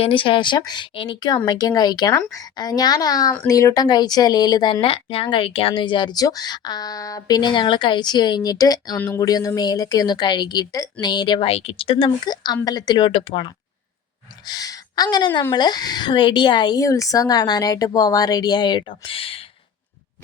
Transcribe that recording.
ശേഷം എനിക്കും അമ്മയ്ക്കും കഴിക്കണം. ഞാൻ ആ നീലൂട്ടൻ കഴിച്ച ഇലയിൽ തന്നെ ഞാൻ കഴിക്കാമെന്ന് വിചാരിച്ചു. പിന്നെ ഞങ്ങൾ കഴിച്ച് കഴിഞ്ഞിട്ട് ഒന്നും കൂടി ഒന്ന് മേലൊക്കെ ഒന്ന് കഴുകിയിട്ട് നേരെ വൈകിട്ട് നമുക്ക് അമ്പലത്തിലോട്ട് പോകണം. അങ്ങനെ നമ്മൾ റെഡിയായി ഉത്സവം കാണാനായിട്ട് പോവാൻ റെഡിയായി കേട്ടോ.